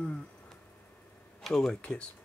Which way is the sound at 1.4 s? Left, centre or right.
Centre.